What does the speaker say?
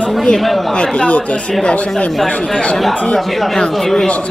经验，带给业者新的商业模式及商机，让租赁市场。